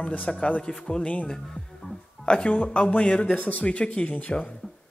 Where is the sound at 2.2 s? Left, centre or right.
Left.